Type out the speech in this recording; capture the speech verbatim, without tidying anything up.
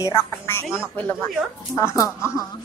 Rok kenek ngono kuwi lho, Mak.